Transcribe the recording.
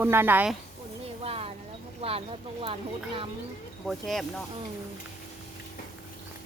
คนไหน คนไม่หวานแล้วพวกหวานพวกหวานโหดน้ำ บ่แซ่บเนาะ อืม